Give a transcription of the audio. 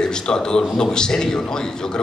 He visto a todo el mundo muy serio, ¿no? Y yo creo